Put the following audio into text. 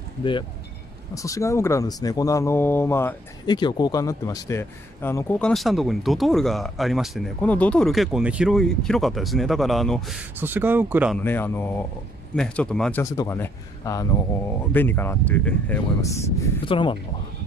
で、祖師ヶ谷大蔵のですね、この駅は高架になってまして、高架の下のところにドトールがありましてね、このドトール結構ね、広かったですね。だから、祖師ヶ谷大蔵のね、ちょっと待ち合わせとかね、便利かなって思います。ウルトラマンの。